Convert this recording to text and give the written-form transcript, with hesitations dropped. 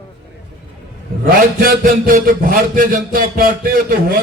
ರಾಜ್ಯಾದ್ಯಂತ ಇವತ್ತು ಭಾರತೀಯ ಜನತಾ ಪಾರ್ಟಿ ಇವತ್ತು.